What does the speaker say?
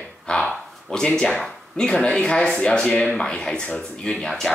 好，我先讲啊，你可能一开始要先买一台车子，因为你要加。